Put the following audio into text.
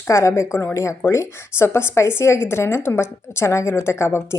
ಖಾರ ಬೇಕು ನೋಡಿ ಹಾಕ್ಕೊಳ್ಳಿ. ಸ್ವಲ್ಪ ಸ್ಪೈಸಿಯಾಗಿದ್ರೇ ತುಂಬ ಚೆನ್ನಾಗಿರುತ್ತೆ ಕಬಾಬ್.